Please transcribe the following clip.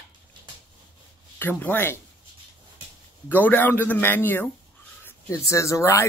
Complain. Go down to the menu. It says arrive.